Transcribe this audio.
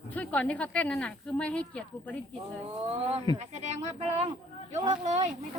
ชุดก่อนที่เขาเต้นนั่นน่ะคือไม่ให้เกียรติปู่ปริจิตรเลย แสดงว่าประลองยกเลิกเลยไม่ต้อง